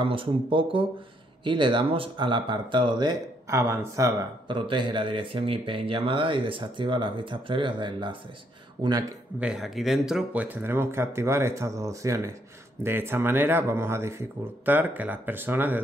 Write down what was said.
Un poco y le damos al apartado de avanzada. Protege la dirección IP en llamada y desactiva las vistas previas de enlaces. Una vez aquí dentro, pues tendremos que activar estas dos opciones. De esta manera vamos a dificultar que las personas de